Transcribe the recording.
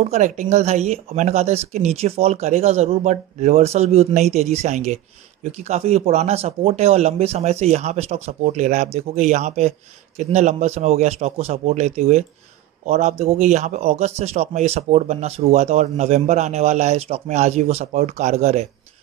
का रेक्टेंगल था ये, और मैंने कहा था इसके नीचे फॉल करेगा ज़रूर, बट रिवर्सल भी उतना ही तेज़ी से आएंगे, क्योंकि काफ़ी पुराना सपोर्ट है और लंबे समय से यहाँ पे स्टॉक सपोर्ट ले रहा है। आप देखोगे यहाँ पे कितने लंबा समय हो गया स्टॉक को सपोर्ट लेते हुए, और आप देखोगे यहाँ पे अगस्त से स्टॉक में ये सपोर्ट बनना शुरू हुआ था और नवंबर आने वाला है, स्टॉक में आज भी वो सपोर्ट कारगर है।